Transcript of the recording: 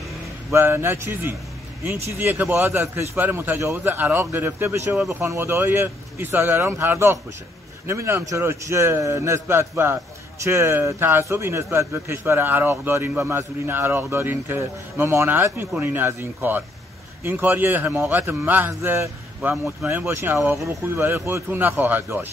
و نه چیزی. این چیزیه که باید از کشور متجاوز عراق گرفته بشه و به خانواده‌های ایثارگران پرداخت بشه. نمی‌دونم چرا چه نسبت و چه تعصبی نسبت به کشور عراق دارین و مسئولین عراق دارین که ممانعت می‌کنین از این کار. این کار یه حماقت محض و مطمئن باشین عواقب خوبی برای خودتون نخواهد داشت.